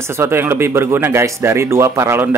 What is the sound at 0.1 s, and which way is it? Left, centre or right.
Speech, right.